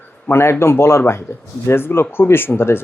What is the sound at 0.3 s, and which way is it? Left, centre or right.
Speech, left.